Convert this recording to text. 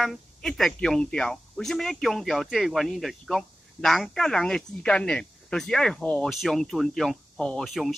一再强调，为啥物咧强调这个原因？就是讲人佮人的之间呢，就是爱互相尊重、互相。